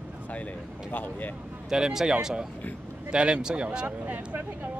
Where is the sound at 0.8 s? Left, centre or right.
Left.